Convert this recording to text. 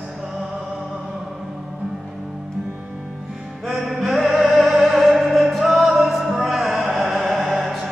Then bend the tallest branch.